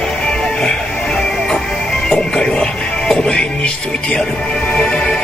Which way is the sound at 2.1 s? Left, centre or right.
Centre.